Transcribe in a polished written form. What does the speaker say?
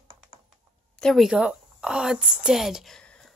There we go. Oh, it's dead.